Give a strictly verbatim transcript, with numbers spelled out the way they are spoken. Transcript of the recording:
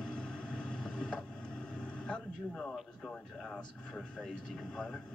How did you know I was going to ask for a phase decompiler?